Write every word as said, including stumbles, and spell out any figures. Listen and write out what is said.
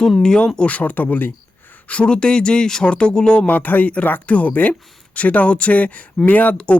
নিয়ম ও শর্তাবলী। শুরুতেই যেই শর্তগুলো মাথায় রাখতে হবে সেটা হচ্ছে মেয়াদ ও।